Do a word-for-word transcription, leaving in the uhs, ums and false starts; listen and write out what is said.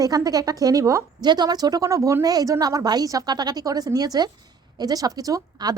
এখান থেকে একটা খেয়ে নিব। যেহেতু আমার ছোট কোনো বোন নেই, এই জন্য আমার ভাই সব কাটাকাটি করে নিয়েছে। এই যে সব কিছু আদা।